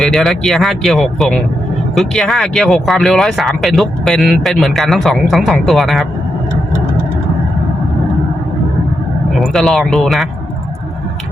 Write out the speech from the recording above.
เดี๋ยวนะเกียร์5เกียร์6ส่ง คือเกียร์5เกียร์6ความเร็ว103เป็นเหมือนกันทั้งสองตัวนะครับ เดี๋ยวผมจะลองดูนะ